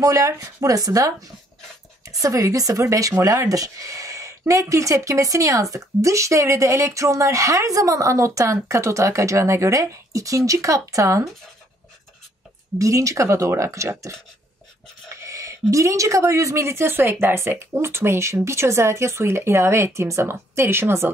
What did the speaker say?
Molar, burası da 0,05 molardır. Net pil tepkimesini yazdık. Dış devrede elektronlar her zaman anottan katota akacağına göre ikinci kaptan birinci kaba doğru akacaktır. Birinci kaba 100 mililitre su eklersek, unutmayın şimdi bir çözeltiye su ilave ettiğim zaman derişim azalıyor.